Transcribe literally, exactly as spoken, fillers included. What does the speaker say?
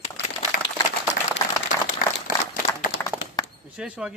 ವಿಶೇಷವಾಗಿ.